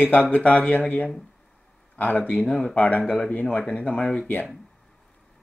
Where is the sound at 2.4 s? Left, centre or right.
Centre.